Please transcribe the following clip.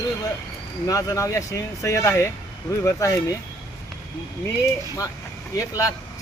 माझं नाव याशीन सय्यद आहे, रुईभरचा आहे मी. मी 1 लाख.